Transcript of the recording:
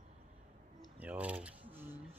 Yo.